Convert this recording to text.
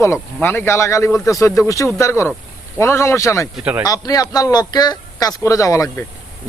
বলক, মানে গালাগালি বলতে 14 গোষ্ঠী উদ্ধার করক, কোনো সমস্যা নাই। আপনি আপনার লক্ষ্যে কাজ করে যাওয়া লাগবে।